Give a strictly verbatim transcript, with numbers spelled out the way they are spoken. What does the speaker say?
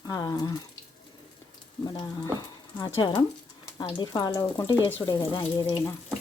మన ఆచారం. అది ఫాలో అవ్వకుంటే చేసుడే కదా ఏదైనా.